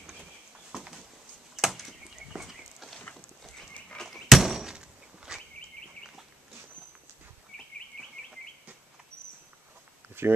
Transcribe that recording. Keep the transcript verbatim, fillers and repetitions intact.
If you're